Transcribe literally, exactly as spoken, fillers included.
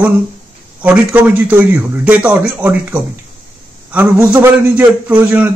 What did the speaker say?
Audit committee তৈরি হলো, death audit committee, আমরা বুঝতে পারিনি যে প্রয়োজনীয়তা।